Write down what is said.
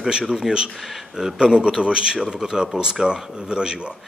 Zakresie również pełną gotowość adwokatura polska wyraziła.